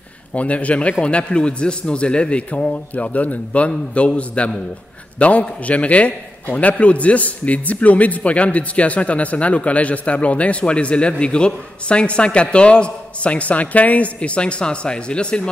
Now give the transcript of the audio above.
J'aimerais qu'on applaudisse nos élèves et qu'on leur donne une bonne dose d'amour. Donc, j'aimerais qu'on applaudisse les diplômés du programme d'éducation internationale au Collège Esther Blondin, soit les élèves des groupes 514, 515 et 516. Et là, c'est le